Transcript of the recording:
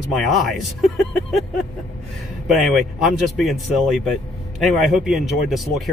My eyes. But anyway, I'm just being silly. But anyway, I hope you enjoyed this look here.